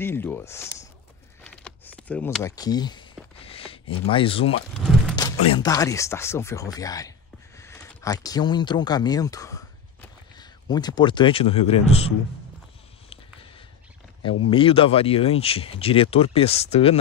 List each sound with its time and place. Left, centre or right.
0.0 s speech: centre
1.4 s a sound: centre
3.8 s speech: left
4.1 s a man's voice: centre
14.5 s speech: centre